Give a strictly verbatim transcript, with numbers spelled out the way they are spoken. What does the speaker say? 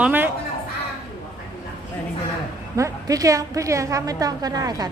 อ๋อไม่ กำลังสร้างอยู่อะค่ะอยู่หลังที่ ไม่ สร้าง ไม่พี่เกียงพี่เกียงครับไม่ต้องก็ได้ค่ะ